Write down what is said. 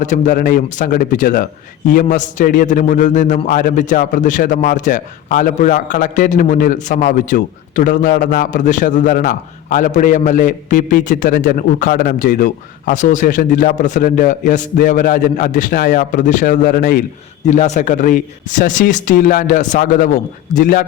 മാർച്ചും ധർണയും സംഘടിപ്പിച്ചത്. EMS സ്റ്റേഡിയത്തിന് മുന്നിൽ നിന്നും ആരംഭിച്ച പ്രതിഷേധ മാർച്ച് ആലപ്പുഴ കളക്ടറേറ്റിന് മുന്നിൽ സമാപിച്ചു. തുടർന്ന് നടന്ന പ്രതിഷേധ ധർണ ആലപ്പുഴ MLA PP Chittaranjan ഉദ്ഘാടനം ചെയ്തു. അസോസിയേഷൻ ജില്ലാ പ്രസിഡന്റ് എസ് ദേവരാജൻ അധ്യക്ഷനായ പ്രതിഷേധ ധർണയിൽ ജില്ലാ സെക്രട്ടറി ശശി സ്റ്റീൽലാൻഡ് സ്വാഗതവും ജില്ലാ